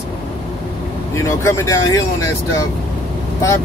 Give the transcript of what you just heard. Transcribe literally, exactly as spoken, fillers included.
You know, coming downhill on that stuff, five.